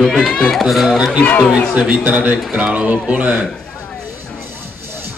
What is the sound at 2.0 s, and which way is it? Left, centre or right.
A man's voice, right.